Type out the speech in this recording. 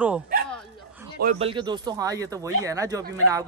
और बल्कि दोस्तों हाँ ये तो वही है ना जो अभी मैंने आपको।